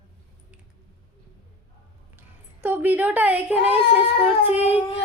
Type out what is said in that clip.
তো ভিডিওটা এখানেই শেষ করছি।